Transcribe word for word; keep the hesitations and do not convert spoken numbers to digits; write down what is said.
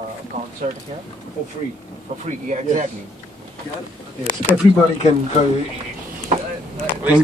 Concert here? For free. For free, yeah, exactly. Yes, everybody can go. Can.